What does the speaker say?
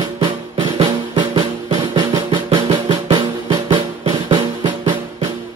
(no speech)